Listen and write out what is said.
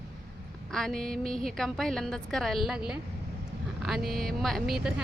आणि मी हे काम पहिल्यांदाच करायला लागले आणि मी तर ह्या.